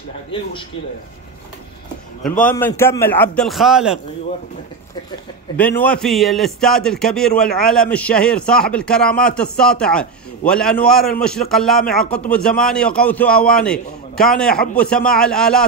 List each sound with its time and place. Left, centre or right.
0.3 s speech: centre
2.4 s a man's voice: centre
5.6 s a man's voice: centre